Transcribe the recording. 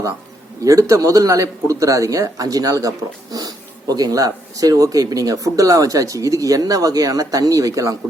தான். எடுத்த முதல் நாளே கொடுத்துறாதீங்க, 5 நாளுக்கு அப்புறம். ஓகேங்களா? சரி, ஓகே. இப்போ நீங்கள் ஃபுட்டெல்லாம் வச்சாச்சு. இதுக்கு என்ன வகையான தண்ணி வைக்கலாம்?